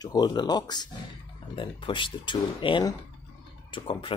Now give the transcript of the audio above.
to hold the locks, and then push the tool in to compress.